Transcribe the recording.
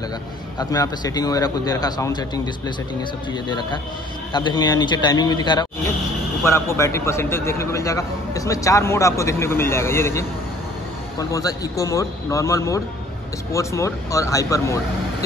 लगा। साथ में यहाँ पे सेटिंग वगैरह कुछ दे रखा है, sound setting, display setting, ये सब चीज़ें दे रखा है। आप देखेंगे यहाँ नीचे टाइमिंग भी दिखा रहा है, ऊपर आपको बैटरी परसेंटेज देखने को मिल जाएगा। इसमें 4 मोड आपको देखने को मिल जाएगा। ये देखिए कौन कौन सा, eco mode, normal mode, sports mode और हाइपर मोड।